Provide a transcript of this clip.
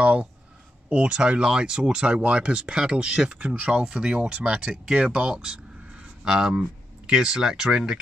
Auto lights, auto wipers, paddle shift control for the automatic gearbox, gear selector